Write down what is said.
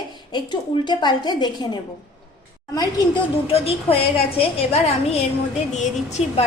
একটু উল্টে পাল্টে দেখে নেব। আমার কিন্তু দুটো দিক হয়ে গেছে। এবার আমি এর মধ্যে দিয়ে দিচ্ছি।